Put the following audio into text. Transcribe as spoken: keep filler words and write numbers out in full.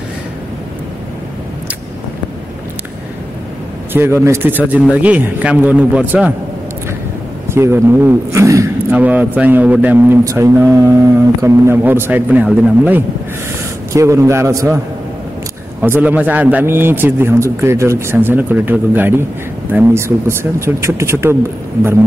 के गर्नु, यस्तै छ जिन्दगी, काम गर्नुपर्छ, के गर्नु। अब चाहिँ ओभर टाइम पनि छैन, कम्पनी अब अरू साइड पनि हाल्दैन हामीलाई, के गर्नु गाह्रो छ। हजुरलाई म चाहिँ आज दामी चिज देखाउँछु, क्रेटर सानो सानो क्रेटरको गाडी, दामी स्कुलको छ, छोटो छोटो भ्रमण।